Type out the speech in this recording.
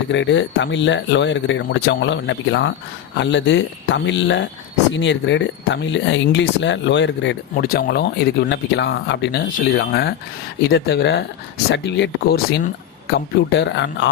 Grade, தமிழில் lower grade முடித்தவங்களும் விண்ணப்பிக்கலாம். அல்லது தமிழில் சீனியர் கிரேடு, தமிழ் இங்கிலீஷில் லோயர் கிரேடு முடித்தவங்களும் இதுக்கு விண்ணப்பிக்கலாம் அப்படின்னு சொல்லியிருக்காங்க. இதை தவிர certificate course in computer and.